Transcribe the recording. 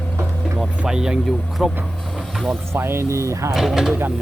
หลอดไฟยังอยู่ครบ หลอดไฟนี่ห้าดวงด้วยกัน